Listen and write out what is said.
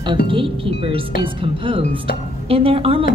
Of gatekeepers is composed, and their armament.